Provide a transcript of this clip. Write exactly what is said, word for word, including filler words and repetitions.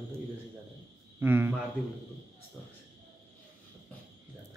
तो इधर से जाता है। हम्म। मार दी बोले तो उस तरफ से जाता है।